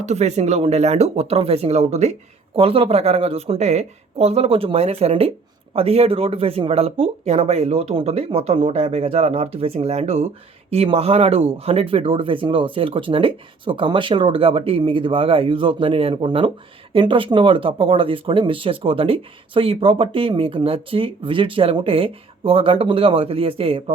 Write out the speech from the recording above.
North ఫేసింగ్లో ఉండే land ఉత్తరం ఫేసింగ్లో ఉంటుంది. కొలతల ప్రకారంగా చూసుకుంటే కొలతలు కొంచెం మైనస్ ఏనండి. 17 రోడ్డు ఫేసింగ్ వెడల్పు, 80 లోతు ఉంటుంది. మొత్తం 150 గజాల north facing land ఈ మహానాడు 100 ఫీట్ రోడ్డు ఫేసింగ్లో సేల్కి వచ్చిందండి. So commercial road కాబట్టి మీకు ఇది బాగా యూజ్ అవుతుందని నేను అనుకుంటున్నాను. ఇంట్రెస్ట్ ఉన్న వాళ్ళు తప్పకుండా తీసుకోండి, మిస్ చేసుకోవద్దండి. సో ఈ ప్రాపర్టీ మీకు నచ్చి విజిట్ చేయాలనుకుంటే ఒక గంట ముందుగా మాకు తెలియజేస్తే.